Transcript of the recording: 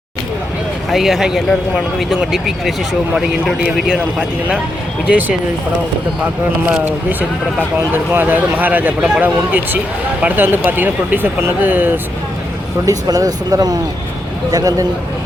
Hi hi, எல்லோருக்கும் வணக்கம். இது உங்கள் DP Crazy show மாதிரி. இன்றைய வீடியோ நம்ம பார்த்தீங்கன்னா விஜய் சேதுபதி படம் உங்கள்கிட்ட பார்க்குறோம். நம்ம விஜய் சேதுபதி படம் பார்க்க வந்திருக்கோம். அதாவது மகாராஜா படம். படம் முடிஞ்சிடுச்சு. படத்தை வந்து பார்த்தீங்கன்னா ப்ரொடியூஸ் பண்ணது சுந்தரம் ஜெகந்தன்.